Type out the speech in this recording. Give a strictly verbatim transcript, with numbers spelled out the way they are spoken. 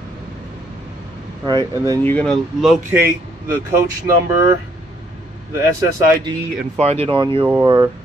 All right, and then you're gonna locate the coach number, the S S I D, and find it on your